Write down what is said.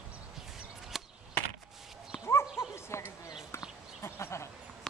Secondary.